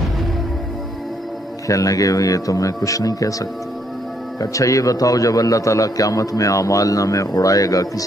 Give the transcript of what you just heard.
कहने लगे ये तो मैं कुछ नहीं कह सकता। अच्छा ये बताओ, जब अल्लाह ताला क़यामत में आमाल नामे उड़ाएगा, किसी